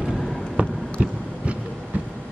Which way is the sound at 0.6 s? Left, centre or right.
Right.